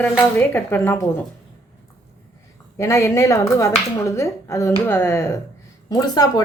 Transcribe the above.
ரெண்டாவே cut பண்ணால் போதும். ஏன்னா எண்ணெயில் வந்து வதக்கும் பொழுது அது வந்து முழுசாக.